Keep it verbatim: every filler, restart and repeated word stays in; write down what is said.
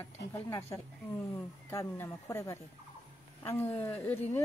थेंफालि नार्जारि, गामि नामा खरायबारि। आङो ओरैनो।